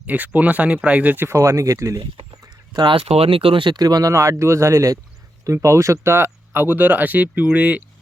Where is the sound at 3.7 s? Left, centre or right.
Right.